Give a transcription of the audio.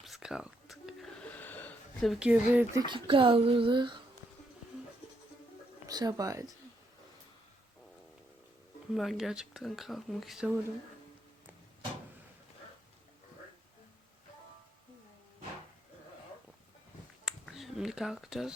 Biz kalktık. Tabii ki beni de kim kaldırdı? Sabah'ydı. Ben gerçekten kalkmak istemedim. Şimdi kalkacağız.